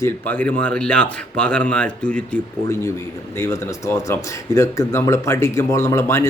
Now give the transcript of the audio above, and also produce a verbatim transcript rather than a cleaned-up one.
പകരുമാറില്ല. പകർന്നാൽ തുരുത്തി പൊളിഞ്ഞു വീഴും. ദൈവത്തിന് സ്തോത്രം. ഇതൊക്കെ നമ്മൾ പഠിക്കുമ്പോൾ നമ്മൾ മനസ്സ്.